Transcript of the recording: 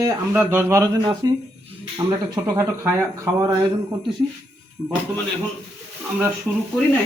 আমরা 10-12 জন আছি। আমরা একটা ছোটোখাটো খাওয়ার আয়োজন করতেছি। বর্তমানে এখন আমরা শুরু করি নাই।